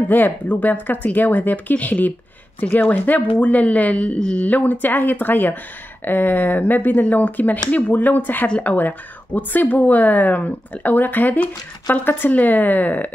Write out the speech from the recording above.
ذاب، لبان ذكر تلقاوه ذاب كي الحليب، تلقاوه ذاب ولا اللون تاعه يتغير ما بين اللون كيما الحليب واللون تاع هاد الأوراق. وتصيبوا الأوراق هذه طلقت.